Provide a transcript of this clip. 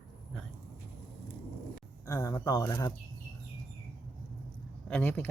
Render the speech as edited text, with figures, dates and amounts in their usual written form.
หน่อย มาต่อนะครับ อันนี้เป็น